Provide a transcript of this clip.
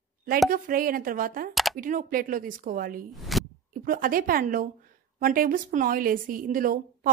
లైట్గా ఫ్రై అయిన తర్వాత వీటిని ఒక ప్లేట్లో తీసుకోవాలి. ఇప్పుడు అదే ప్యాన్లో 1 table spoon oil వేసి ఇందులో పావు